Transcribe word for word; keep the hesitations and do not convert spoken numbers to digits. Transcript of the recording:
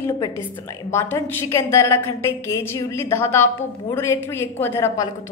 పెట్టిస్తున్నాయి. Mutton, chicken ధరల కంటే KG ఉల్లి దాదాపు మూడు రెట్లు ఎక్కువ ధర పలుకుతుంది.